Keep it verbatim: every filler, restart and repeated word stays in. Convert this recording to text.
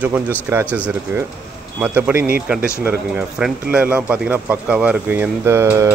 கொஞ்சம் ஸ்க்ராச்சஸ் இருக்குது. மற்றபடி நீட் கண்டிஷனில் இருக்குங்க. ஃப்ரண்ட்டில் எல்லாம் பார்த்தீங்கன்னா பக்காவாக இருக்குது. எந்த